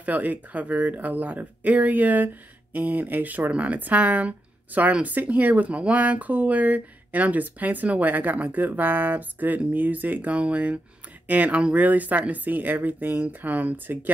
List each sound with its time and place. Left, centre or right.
0.0 s speech: right